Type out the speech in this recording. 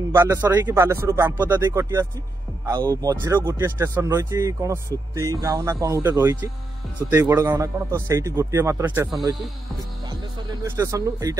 ବାଲେଶ୍ୱର ହେଇକି ବାଲେଶ୍ୱରରୁ ବାମ୍ପଦା ଦେଇ କଟି ଆସୁଛି। ଆଉ ମଝିରେ ଗୋଟିଏ ଷ୍ଟେସନ ରହିଛି, କ'ଣ ସୁତେଇ ଗାଁ ନା କ'ଣ ଗୋଟେ ରହିଛି, ସୁତେଇ ବଡ଼ ଗାଁ ନା କ'ଣ, ତ ସେଇଠି ଗୋଟିଏ ମାତ୍ର ଷ୍ଟେସନ ରହିଛି ବାଲେଶ୍ୱର ରେଲୱେ ଷ୍ଟେସନରୁ। ଏଇଟା।